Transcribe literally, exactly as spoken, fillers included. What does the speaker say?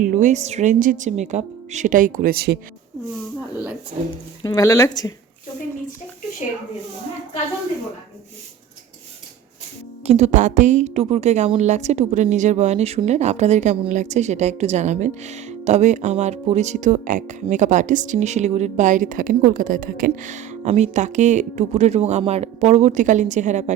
Lowest রেঞ্জের যে makeup সেটাই করেছি। ভালো লাগছে। ভালো লাগছে। চোখের নিচটা একটু শেড দিয়ে দেবো, হ্যাঁ, কাজল দেবো না কিন্তু। কিন্তু তাতেই টুপুরকে কেমন লাগছে টুপুরের নিজের বয়ানে শুনলেন, আপনাদের কেমন লাগছে সেটা একটু জানাবেন। তবে আমার পরিচিত এক মেকআপ আর্টিস্ট, যিনি শিলিগুড়ির বাইরে থাকেন, কলকাতায় থাকেন, আমি তাকে টুপুরের এবং আমার পরবর্তীকালীন চেহারা।